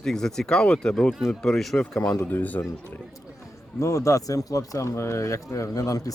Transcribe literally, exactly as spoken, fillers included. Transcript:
Їх зацікавити, аби от вони перейшли в команду дивізіону три. Ну да, цим хлопцям, е, як вони нам.